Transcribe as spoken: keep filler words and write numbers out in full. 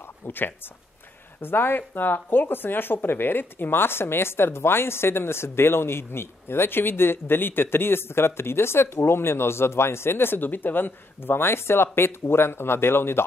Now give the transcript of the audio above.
Učenca. Zdaj, koliko sem jaz šel preverit, ima semester dvainsedemdeset delovnih dni. In zdaj, če vi delite trideset krat trideset, ulomljeno z dvainsedemdeset, dobite ven dvanajst cela pet ure na delovni dan.